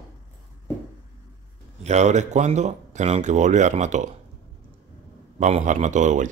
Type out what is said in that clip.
Y ahora es cuando tenemos que volver a armar todo. Vamos a armar todo de vuelta.